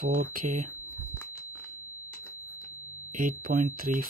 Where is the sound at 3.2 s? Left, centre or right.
Right.